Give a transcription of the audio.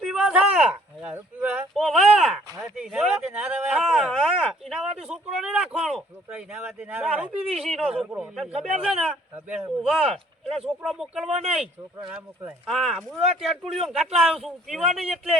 પીવા છે. દારૂ પીવા? ઓવે. હા, તે એના વાતે ના રવાય હા. આપણે. હા, એના વાતે છોકરો નહીં રાખવાનો. છોકરા એના વાતે ના રવાય. દારૂ પીવી છે એનો છોકરો, તને ખબર છે ને? ખબર છે. ઓવે, એટલે છોકરો મોકલવો નહીં. છોકરો ના મોકલાય. હા, હું આ ટેટુડીઓ ઘાટલા આવ્યો છું, પીવા નહીં એટલે.